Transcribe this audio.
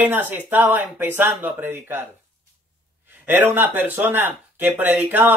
Apenas estaba empezando a predicar. Era una persona que predicaba,